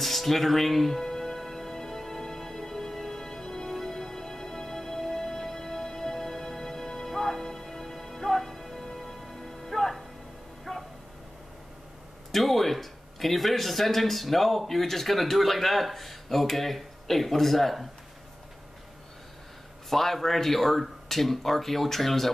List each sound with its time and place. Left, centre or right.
0.0 s speech: centre
1.0 s music: centre
10.7 s a sound: centre
12.3 s a sound: centre
14.7 s speech: centre
19.9 s speech: centre